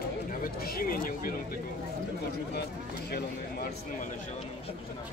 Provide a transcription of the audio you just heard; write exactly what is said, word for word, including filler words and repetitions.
Nawet w zimie nie ubiorą tego kożucha, tylko zielony marsnym, ale zielony musi być.